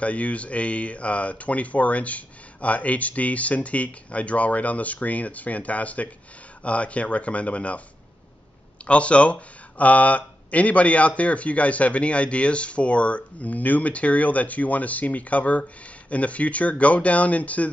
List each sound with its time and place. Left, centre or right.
0.0 s speech: left
8.8 s speech: left